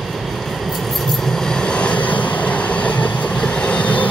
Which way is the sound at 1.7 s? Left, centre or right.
Left.